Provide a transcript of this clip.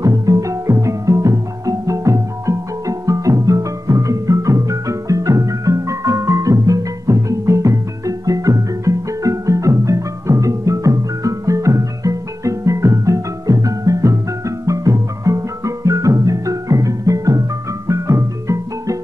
(no speech)